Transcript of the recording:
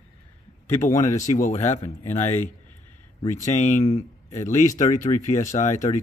People wanted to see what would happen, and I retained at least 33 PSI, 32.